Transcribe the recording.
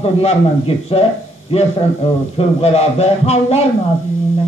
Addımlarla getsə, deyəsən fövqəladə Hallar Nazirliyindən.